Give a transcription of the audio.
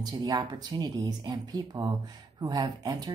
To the opportunities and people who have entered.